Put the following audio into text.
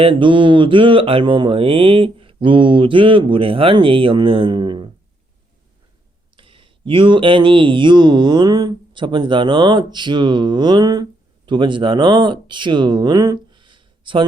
Nude 알몸의, rude 무례한, 예의 없는. UNE une, 첫 번째 단어 June, 두 번째 단어 tune.